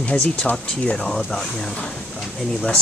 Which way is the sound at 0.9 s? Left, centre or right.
Centre.